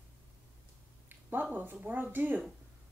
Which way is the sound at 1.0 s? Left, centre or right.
Right.